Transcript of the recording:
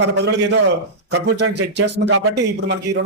10 రోజులకి ఏదో కక్కుర్తి చేస్తుంది కాబట్టి ఇప్పుడు మనకి.